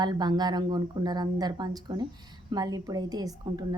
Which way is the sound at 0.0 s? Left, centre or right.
Centre.